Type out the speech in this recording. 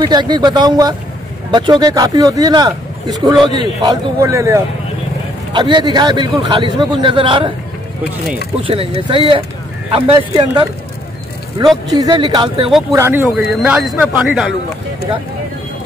Technique बताऊंगा। बच्चों के कॉपी होती है ना स्कूलों की, फालतू वो ले ले आप। अब ये दिखाया बिल्कुल खाली, इसमें कुछ नजर आ रहा है? कुछ नहीं है, कुछ नहीं है, सही है। अब मैं इसके अंदर लोग चीजें निकालते हैं, वो पुरानी हो गई है, मैं आज इसमें पानी डालूंगा। ठीक है।